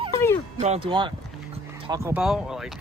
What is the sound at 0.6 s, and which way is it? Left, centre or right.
Speech, centre.